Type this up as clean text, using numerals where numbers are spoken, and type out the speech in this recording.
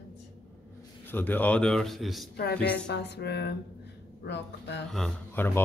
So the others is private this bathroom, rock bath. What about?